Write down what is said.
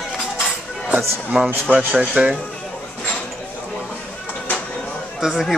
That's Mom's flesh right there. Doesn't he